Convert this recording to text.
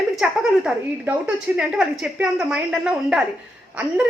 మీకు చెప్పగలుగుతారు. ఈ డౌట్ వచ్చింది అంటే వాళ్ళకి చెప్పే అంత మైండ్ అన్నా ఉండాలి. అందరు.